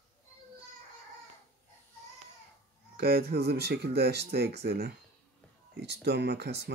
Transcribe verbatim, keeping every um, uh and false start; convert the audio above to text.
Gayet hızlı bir şekilde açtı Excel'i. Hiç donma kasma.